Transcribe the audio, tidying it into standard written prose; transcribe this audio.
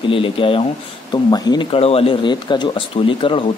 के लिए लेके आया हूं। तो महीन कणों वाले रेत का जो स्थूलीकरण होता